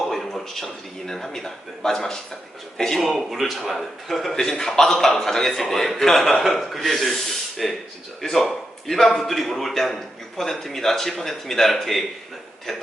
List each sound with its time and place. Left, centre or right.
0.0 s a man's voice: centre